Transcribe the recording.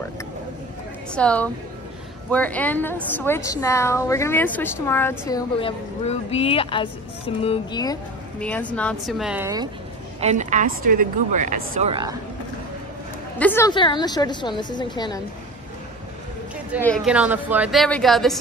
Work. So we're in Switch now. We're gonna be in Switch tomorrow too, but we have Ruby as Tsumugi, me as Natsume, and Aster the Goober as Sora. This is unfair. I'm the shortest one. This isn't canon. Yeah, get on the floor. There we go. This